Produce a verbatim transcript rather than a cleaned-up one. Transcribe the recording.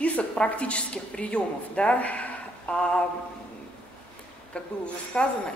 Список практических приемов, да, а, как было уже сказано,